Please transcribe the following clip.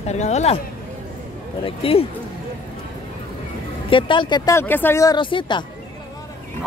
Cargando, hola. Por aquí. ¿Qué tal? ¿Qué tal? ¿Qué ha sabido de Rosita?